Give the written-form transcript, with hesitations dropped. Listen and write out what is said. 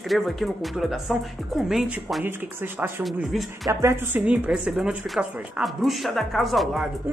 Inscreva aqui no Cultura da Ação e comente com a gente o que você está achando dos vídeos e aperte o sininho para receber notificações. A Bruxa da Casa ao Lado,